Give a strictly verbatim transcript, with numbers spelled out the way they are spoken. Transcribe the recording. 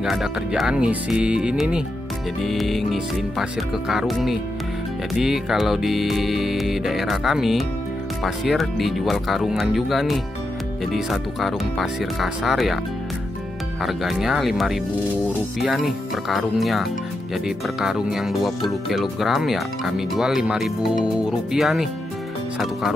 Nggak ada kerjaan ngisi ini nih. Jadi ngisiin pasir ke karung nih. Jadi kalau di daerah kami pasir dijual karungan juga nih. Jadi satu karung pasir kasar ya harganya lima ribu rupiah nih per karungnya. Jadi per karung yang dua puluh kilogram ya kami jual lima ribu rupiah nih satu karung.